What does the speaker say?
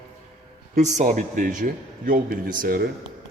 Hız sabitleyici, yol bilgisayarı.